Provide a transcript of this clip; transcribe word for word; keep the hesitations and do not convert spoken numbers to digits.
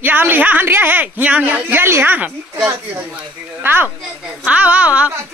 या हम लिहा हन रिया है यहाँ यहाँ या लिहा हन। आओ आओ आओ आओ।